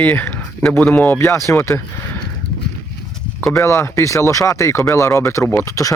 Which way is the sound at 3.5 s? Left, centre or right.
Left.